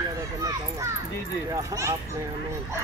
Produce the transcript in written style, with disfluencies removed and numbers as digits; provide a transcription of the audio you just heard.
अदा करना चाहूँगा। जी जी। आपने हमें।